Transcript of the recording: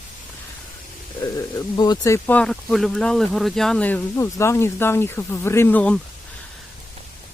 Бо цей парк полюбляли городяни, ну, з давніх-давніх времен.